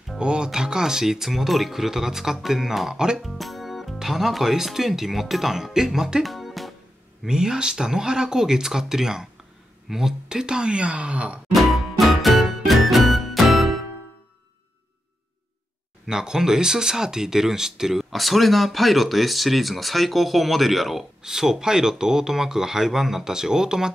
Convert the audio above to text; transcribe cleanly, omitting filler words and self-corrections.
おー、高橋いつも通りクルトガ使ってんな。あれ、田中 S20 持ってたんや。え、待って。宮下野原工芸使ってるやん。持ってたんや。なあ、今度 S30 出るん知ってる？あ、それな、パイロット S シリーズの最高峰モデルやろ。そう、パイロットオートマックが廃盤になったし、オートマ